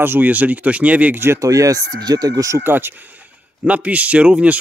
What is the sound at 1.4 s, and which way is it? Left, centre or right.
Speech, right.